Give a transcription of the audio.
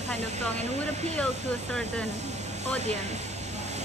Kind of song and would appeal to a certain audience.